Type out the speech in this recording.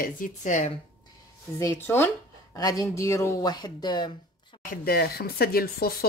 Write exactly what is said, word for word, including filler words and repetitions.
زيت الزيتون. غادي نديرو واحد واحد خمسة ديال الفصوص.